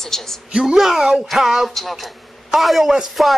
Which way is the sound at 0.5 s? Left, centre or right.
Right.